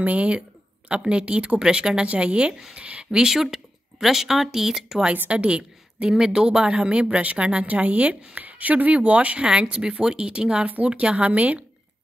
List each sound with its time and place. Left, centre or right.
0.0 s a woman's voice: right
0.8 s speech: right
1.6 s speech: right
3.1 s speech: right
3.3 s speech: centre
5.3 s a woman's voice: right
6.1 s speech: right
6.6 s speech: right
7.6 s a woman's voice: right
9.5 s a woman's voice: right